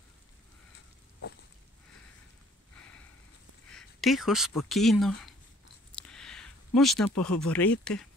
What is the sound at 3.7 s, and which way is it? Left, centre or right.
Speech, centre.